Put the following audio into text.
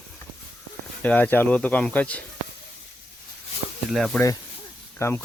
એટલે આ ચાલુ હતું કામકાજ, એટલે આપણે કામ.